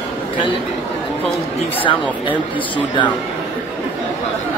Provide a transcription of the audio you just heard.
Come give some of MP showdown.